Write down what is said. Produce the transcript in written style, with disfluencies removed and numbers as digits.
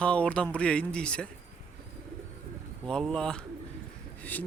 Ta oradan buraya indiyse. Vallahi. Şimdi.